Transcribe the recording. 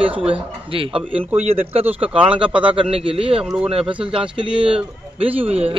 Case हुए हैं जी। अब इनको ये दिक्कत, उसका कारण का पता करने के लिए हम लोगों ने FSL जांच के लिए भेजी हुई है।